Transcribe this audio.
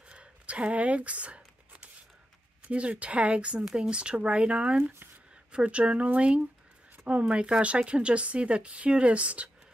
Tags. These are tags and things to write on for journaling. Oh my gosh, I can just see the cutest.